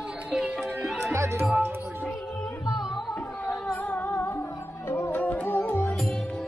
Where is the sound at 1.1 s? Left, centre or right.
Right.